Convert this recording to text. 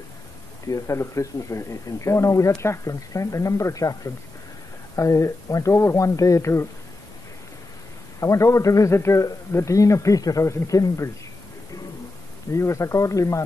To your fellow prisoners in Germany? Oh no, we had chaplains, a number of chaplains. I went over one day to visit the Dean of Peterhouse in Cambridge. He was a godly man.